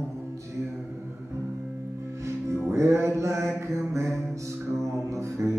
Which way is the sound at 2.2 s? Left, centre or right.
Right.